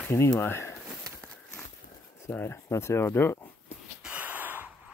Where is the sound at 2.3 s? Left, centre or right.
Left.